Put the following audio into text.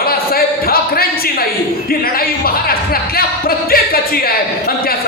बाळासाहेब ठाकरेंची नाही, ही लढाई महाराष्ट्रातल्या प्रत्येकाची आहे. आणि त्या.